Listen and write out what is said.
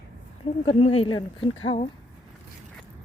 ลุงกันเมื่อยแล้วขึ้นเขา